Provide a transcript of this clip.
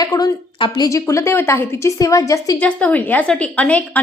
कडून आपली जी कुलदेवता आहे तिची सेवा जास्तीत जास्त होईल यासाठी अनेक.